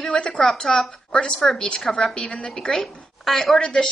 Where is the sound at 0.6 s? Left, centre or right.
Centre.